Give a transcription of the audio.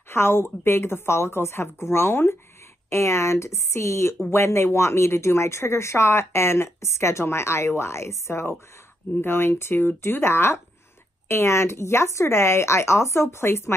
how big the follicles have grown and see when they want me to do my trigger shot and schedule my IUI. So I'm going to do that. And yesterday I also placed my